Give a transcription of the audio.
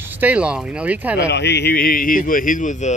Stay long. You know, he kind of. No, he's with.